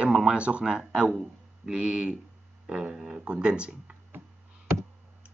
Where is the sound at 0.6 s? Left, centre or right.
Centre.